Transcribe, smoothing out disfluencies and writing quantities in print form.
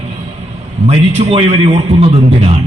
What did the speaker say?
മരിച്ചുപോയവരെ ഓർക്കുന്നത് എന്തിനാണ്?